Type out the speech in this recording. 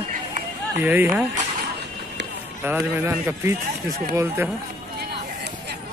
यही है राज मैदान का पिच जिसको बोलते हैं।